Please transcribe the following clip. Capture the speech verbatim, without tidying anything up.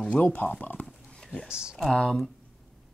Will pop up. Yes. Um,